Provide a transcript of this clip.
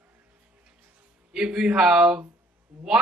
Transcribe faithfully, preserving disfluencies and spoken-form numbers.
If we have one